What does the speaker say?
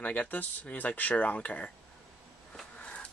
Can I get this? And he's like, sure, I don't care.